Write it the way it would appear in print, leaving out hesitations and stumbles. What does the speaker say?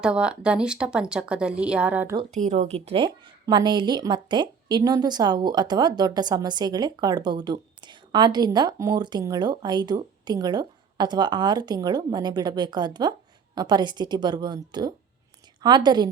ಅಥವಾ ಧನಿಷ್ಠ ಪಂಚಕದಲ್ಲಿ ಯಾರಾದರೂ ತೀರೋಗಿದ್ರೆ ಮನೆಯಲ್ಲಿ ಮತ್ತೆ ಇನ್ನೊಂದು ಸಾವು ಅಥವಾ ದೊಡ್ಡ ಸಮಸ್ಯೆಗಳೇ ಕಾಡಬಹುದು. ಆದ್ದರಿಂದ 3 ತಿಂಗಳು, 5 ತಿಂಗಳು ಅಥವಾ 6 ತಿಂಗಳು ಮನೆ ಬಿಡಬೇಕಾದ ಪರಿಸ್ಥಿತಿ ಬರುವಂತು. ಆದ್ದರಿಂದ.